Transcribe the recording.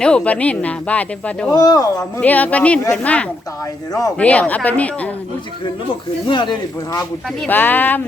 โอ้ ปลานิลน่ะ บ้าแต่ปลาโด โอ้ ว่ามึง เดี๋ยวเอาปลานิลขึ้นมา ตายเนาะ เดี๋ยวเอาปลานิล มึงสิขึ้นหรือบ่ขึ้น เมือเดี๋ยวนี้ เพิ่นหากุญแจ ปลา